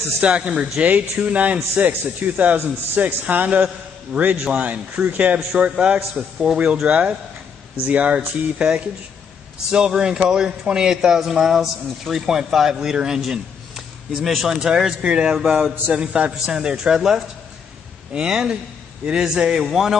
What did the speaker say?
This is stock number J296, a 2006 Honda Ridgeline crew cab short box with four-wheel drive. This is the RT package. Silver in color, 28,000 miles, and 3.5 liter engine. These Michelin tires appear to have about 75% of their tread left. And it is a